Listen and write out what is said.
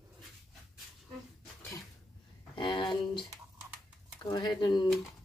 Okay, and go ahead and